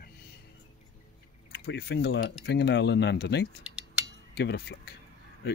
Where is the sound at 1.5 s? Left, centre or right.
Left.